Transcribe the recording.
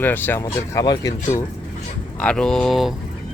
আসছে। আমাদের খাবার কিন্তু আরও।